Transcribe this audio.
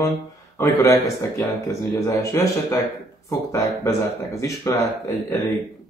Amikor elkezdtek jelentkezni ugye az első esetek, fogták, bezárták az iskolát, egy elég